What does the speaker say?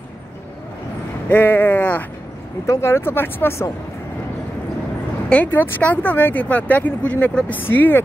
Então garanto sua participação. Entre outros cargos também, tem para técnico de necropsia,